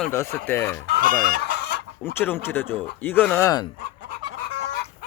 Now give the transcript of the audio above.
넣었을 때 봐봐요. 움찔움찔하죠. 이거는.